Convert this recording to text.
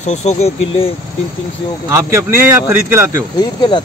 100-100 के किले, 300-300 के। आपके अपने हैं या आप खरीद के लाते हो? खरीद के लाते।